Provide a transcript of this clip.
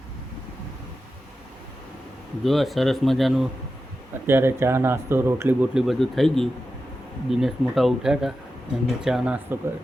જો સરસ મજાનું અત્યારે ચા નાસ્તો, રોટલી બોટલી બધું થઈ ગયું. દિનેશ મોટા ઉઠ્યા હતા, એમને ચા નાસ્તો.